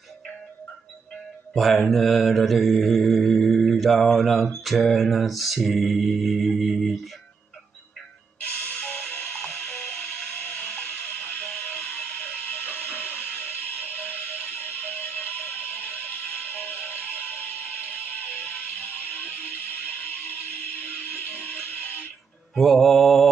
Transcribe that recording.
When the down I cannot see.